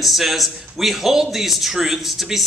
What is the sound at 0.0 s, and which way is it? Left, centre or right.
A man's voice, centre.